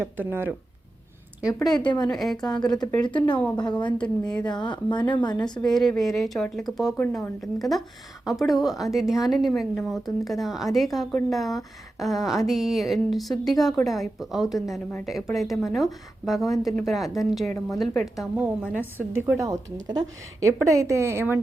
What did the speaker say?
చెప్తున్నారు. ఎప్పుడైతే మనం ఏకాగ్రత పెడుతున్నామో భగవంతుని మీద, మన మనసు వేరే వేరే చోట్లకి పోకుండా ఉంటుంది కదా. అప్పుడు అది ధ్యాన నిమగ్నం అవుతుంది కదా. అదే కాకుండా అది శుద్ధిగా కూడా అవుతుంది అనమాట. ఎప్పుడైతే మనం భగవంతుని ప్రార్థన చేయడం మొదలు పెడతామో మనశ్శుద్ధి కూడా అవుతుంది కదా. ఎప్పుడైతే ఏమంటారు.